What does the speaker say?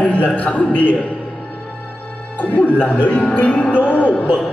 Là thánh địa, cũng là nơi kinh đô bậc.